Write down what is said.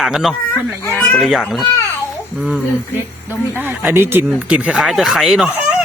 างกันเนาะ คนละอย่าง คนละอย่างกันครับ เด็ดดมได้ อันนี้กลิ่นคล้ายๆตะไคร้เนาะ